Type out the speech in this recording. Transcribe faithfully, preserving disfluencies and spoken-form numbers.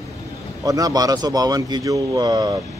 और ना बारह सौ बावन की जो।